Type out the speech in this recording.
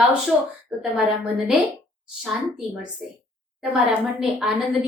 ગાવશો તો તમારા મનને શાંતિ મળશે, તમારા મનને આનંદની.